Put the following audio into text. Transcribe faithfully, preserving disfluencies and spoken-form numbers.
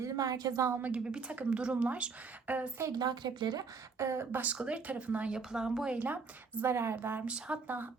Merkeze alma gibi bir takım durumlar e, sevgili akreplere e, başkaları tarafından yapılan bu eylem zarar vermiş. Hatta.